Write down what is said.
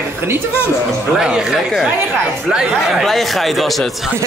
Geniet ervan. Een blije geit. Lekker. Blije geit. Een blije geit was het.